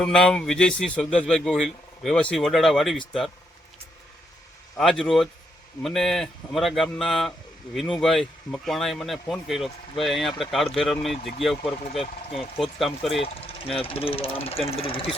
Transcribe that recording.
મારું નામ વિજયસિંહ સૌદાસભાઈ ગોહિલ, રહેવાસી વડાળા વાડી વિસ્તાર. આજ રોજ મને અમારા ગામના વિનુભાઈ મકવાણાએ મને ફોન કર્યો કે ભાઈ, અહીંયા આપણે કાળ ભૈરવની જગ્યા ઉપર કોકે ખોદકામ કરી ને બધું આમ તેમ બધું.